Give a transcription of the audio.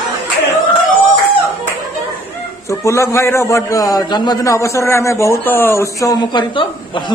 Show ପୁଲକ ଭାଇର ଜନ୍ମଦିନ ଅବସରରେ ଆମେ ବହୁତ ଉତ୍ସବ ମୁଖରିତ।